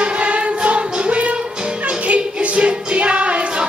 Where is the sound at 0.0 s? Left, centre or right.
Right.